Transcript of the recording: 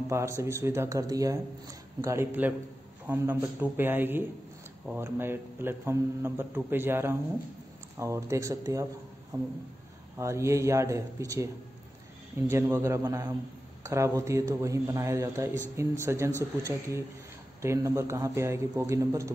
बाहर से भी सुविधा कर दिया है। गाड़ी प्लेटफॉर्म नंबर 2 पे आएगी और मैं प्लेटफॉर्म नंबर 2 पे जा रहा हूँ। और देख सकते हैं आप हम, और ये यार्ड है, पीछे इंजन वगैरह बनाया, ख़राब होती है तो वहीं बनाया जाता है। इन सज्जन से पूछा कि ट्रेन नंबर कहाँ पे आएगी, बोगी नंबर, तो।